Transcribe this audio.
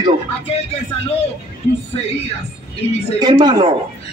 Aquel que sanó tus heridas y mis heridas. Hermano.